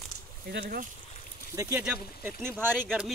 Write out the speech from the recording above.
इधर देखो, देखिए जब इतनी भारी गर्मी।